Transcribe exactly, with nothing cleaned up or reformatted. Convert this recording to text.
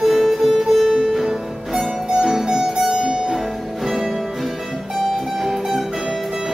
(no speech)